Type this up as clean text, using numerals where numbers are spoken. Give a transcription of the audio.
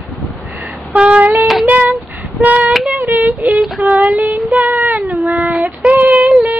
Falling down, London Bridge is falling down, my feeling.